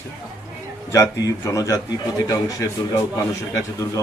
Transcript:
জাতি জনজাতি প্রতিটা অংশের দুর্গা মানুষের কাছে দুর্গা।